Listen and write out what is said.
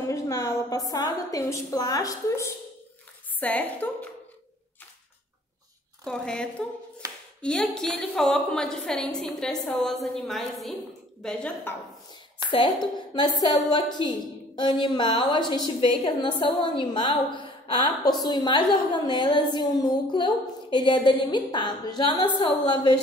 Na aula passada, tem os plastos, certo? Correto? E aqui ele coloca uma diferença entre as células animais e vegetal, certo? Na célula aqui, animal, a gente vê que na célula animal possui mais organelas e um núcleo, ele é delimitado. Já na célula